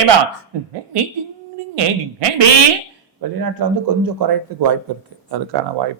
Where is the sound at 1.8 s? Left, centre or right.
Right.